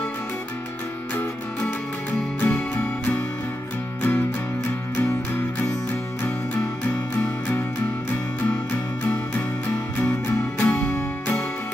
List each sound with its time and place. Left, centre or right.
2.4 s music: left
10.0 s music: centre